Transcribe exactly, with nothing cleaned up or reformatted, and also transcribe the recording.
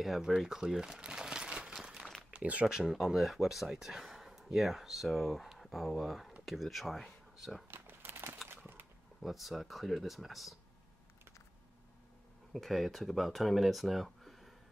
Have very clear instruction on the website. Yeah, so I'll uh, give it a try. So let's uh, clear this mess. Okay, it took about twenty minutes now.